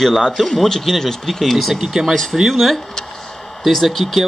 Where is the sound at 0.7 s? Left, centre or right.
Centre.